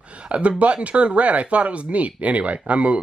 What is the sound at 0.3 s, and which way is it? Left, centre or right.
Speech, right.